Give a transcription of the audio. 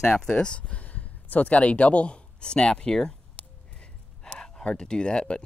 Snap this. So it's got a double snap here. Hard to do that, but